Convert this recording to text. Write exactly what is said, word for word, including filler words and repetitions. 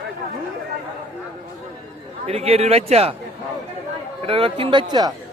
এটা কি এটির বাচ্চা? এটা তিন বাচ্চা।